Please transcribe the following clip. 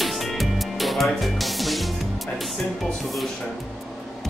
Provides a complete and simple solution.